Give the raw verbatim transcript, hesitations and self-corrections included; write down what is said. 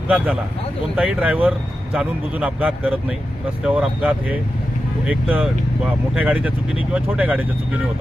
अपघात झाला. कोणताही ड्रायव्हर जाणून बुजून अपघात करत नाही. रस्त्यावर अपघात हे एक तर मोठ्या गाडीच्या चुकीने किंवा छोट्या गाडीच्या चुकीने होतात.